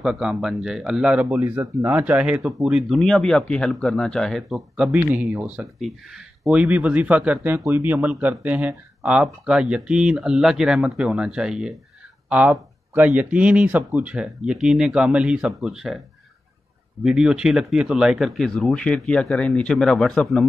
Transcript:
का काम बन जाए। अल्लाह रब्बुल इज़्ज़त ना चाहे तो पूरी दुनिया भी आपकी हेल्प करना चाहे तो कभी नहीं हो सकती। कोई भी वजीफ़ा करते हैं, कोई भी अमल करते हैं, आपका यकीन अल्लाह की रहमत पे होना चाहिए। आपका यकीन ही सब कुछ है, यकीन कामिल ही सब कुछ है। वीडियो अच्छी लगती है तो लाइक करके ज़रूर शेयर किया करें। नीचे मेरा व्हाट्सअप नंबर।